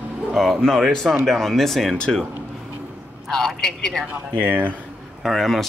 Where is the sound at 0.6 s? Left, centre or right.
Centre.